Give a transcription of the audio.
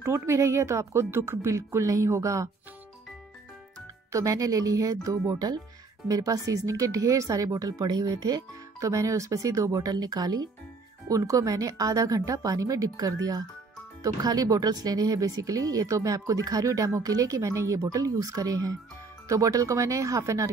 टूट भी रही है तो आपको दुख बिल्कुल नहीं होगा। तो मैंने ले ली है 2 बोतल। मेरे पास सीजनिंग के ढेर सारे बोतल पड़े हुए थे, तो मैंने उसमें से 2 बोतल निकाली, उनको मैंने आधा घंटा पानी में डिप कर दिया। तो खाली बोतल्स लेने हैं बेसिकली, ये तो मैं आपको दिखा रही हूँ डेमो के लिए कि मैंने ये बोतल यूज़ करे हैं। तो बोतल को मैंने half an hour.